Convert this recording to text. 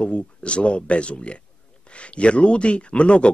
Zlo bezumlje. Jer ludi mnogo.